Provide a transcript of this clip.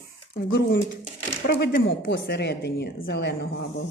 В ґрунт проведемо посередині зеленого або